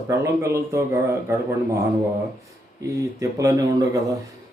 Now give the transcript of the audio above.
పెళ్ళం పిల్లలతో గడపండి మహానుభావ, ఈ తిప్పలన్నీ ఉండవు కదా.